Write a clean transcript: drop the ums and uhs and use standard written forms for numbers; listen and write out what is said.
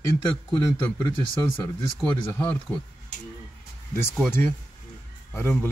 Intake cooling temperature sensor. This code is a hard code. This code here, I don't believe.